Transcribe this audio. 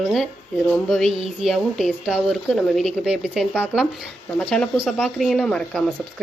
இது ரொம்பவே ஈஸியாகவும் டேஸ்ட்டாகவும் இருக்குது. நம்ம வீடியோக்கு போய் எப்படி செய்யணும்னு பார்க்கலாம். நம்ம சேனல் புதுசாக பார்க்குறீங்கன்னா மறக்காமல் சப்ஸ்கிரைப்.